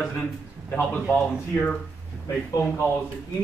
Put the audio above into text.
Resident to help us volunteer, make phone calls to.